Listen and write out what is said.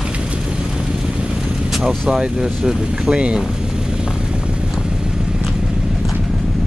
Outside should be clean.